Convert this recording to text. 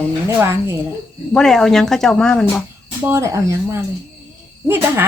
นี่ได้วางสิล่ะ บ่ได้เอาหยังเขาเจ้ามาแมันบ่ บ่ได้เอาหยังมาเลย มีแต่หา